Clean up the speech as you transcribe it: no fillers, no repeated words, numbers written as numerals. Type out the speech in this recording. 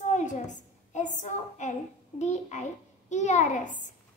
Soldiers, SOLDIERS.